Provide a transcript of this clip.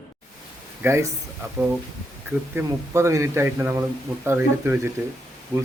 Guys, അപ്പോൾ കൃത്യം 30 minute ആയിട്ട് നമ്മൾ മുട്ട വെയിലത്ത് വെച്ചിട്ട്.